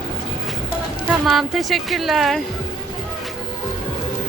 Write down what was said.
Tamam, teşekkürler.